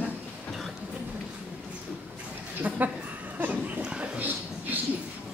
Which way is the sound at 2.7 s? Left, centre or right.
Right.